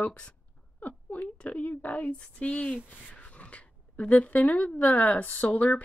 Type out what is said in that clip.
Wait till you guys see. The thinner the solar